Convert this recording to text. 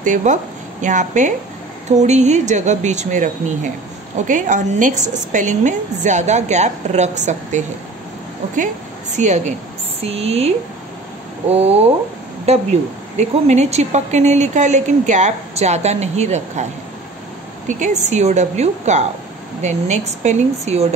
वक्त यहाँ पे थोड़ी ही जगह बीच में रखनी है। ओके, और नेक्स्ट स्पेलिंग में ज़्यादा गैप रख सकते हैं। Okay, see again, COW। देखो मैंने चिपक के नहीं लिखा है लेकिन गैप ज़्यादा नहीं रखा है। ठीक है, COW cow. Then next spelling.